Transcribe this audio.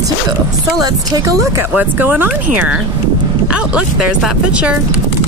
Too. So let's take a look at what's going on here. Oh, look, there's that picture.